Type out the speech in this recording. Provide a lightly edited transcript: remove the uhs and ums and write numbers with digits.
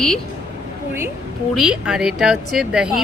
পুরি, আর এটা হচ্ছে দহি।